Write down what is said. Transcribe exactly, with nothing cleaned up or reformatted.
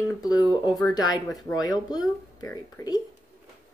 Blue over dyed with royal blue. Very pretty.